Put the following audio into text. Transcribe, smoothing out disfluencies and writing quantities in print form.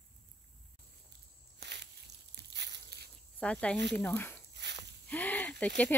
สะใจแฮงพี่น้อง ได้เก็บเห็ด